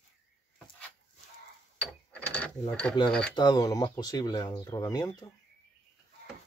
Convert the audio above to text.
El acople adaptado lo más posible al rodamiento.